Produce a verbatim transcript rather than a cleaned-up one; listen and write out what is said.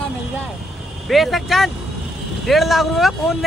मिल जाए। बेशक चांद डेढ़ लाख रुपए का फोन।